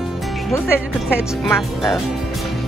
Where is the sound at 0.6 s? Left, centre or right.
Centre.